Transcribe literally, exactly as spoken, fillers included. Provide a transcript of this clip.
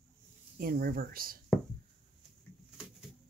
In reverse.